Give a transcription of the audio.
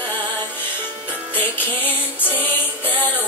But they can't take that.